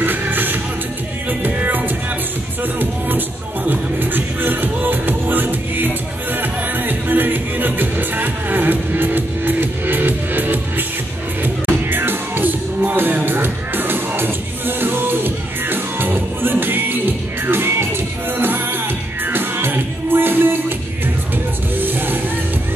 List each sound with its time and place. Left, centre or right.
0.0 s music: right
21.7 s music: right